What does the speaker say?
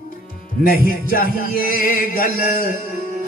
नहीं चाहिए गल।